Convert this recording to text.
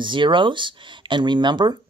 Zeros. And remember,